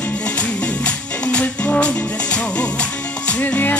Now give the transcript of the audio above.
De ti tengo el corazón sediento.